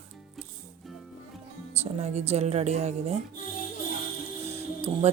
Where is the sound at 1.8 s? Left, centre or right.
Right.